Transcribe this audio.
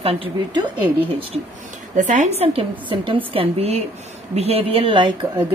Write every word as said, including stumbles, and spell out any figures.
Contribute to A D H D. The signs and symptoms can be behavioral like.